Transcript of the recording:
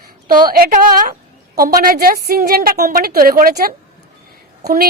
তো এটা কোম্পানি যে সিনজেন্টা কোম্পানি তৈরি করেছেন। খুনি।